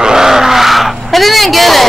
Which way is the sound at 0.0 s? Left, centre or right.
Centre.